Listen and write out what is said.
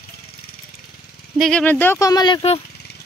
देखिए अपने दो कोमल एक।